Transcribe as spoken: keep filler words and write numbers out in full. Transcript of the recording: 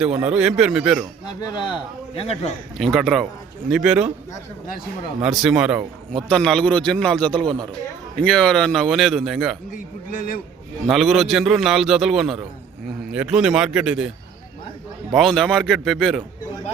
కొన్నారు. ఏం పేరు మీ పేరు? నా పేరు వెంకట్రావు. వెంకట్రావు. నీ పేరు? నరసింహరావు. నరసింహారావు. మొత్తం నలుగురు వచ్చిండ్రు, నాలుగు జతలు కొన్నారు. ఇంకెవరన్నా కొనేది ఉంది ఇంకా? ఇంకా ఇప్పుడు లేవు. నలుగురు వచ్చిండ్రు, నాలుగు జతలు కొన్నారు. ఉహుం. ఎట్లుంది మార్కెట్ ఇది? బాగుందా మార్కెట్ పెబ్బేరు?